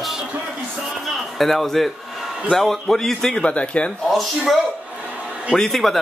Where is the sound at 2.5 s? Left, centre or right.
Centre.